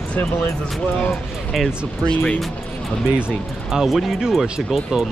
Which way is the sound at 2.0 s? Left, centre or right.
Left.